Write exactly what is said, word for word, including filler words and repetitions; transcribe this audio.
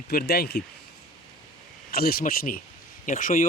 Тверденький, але смачний. Якщо його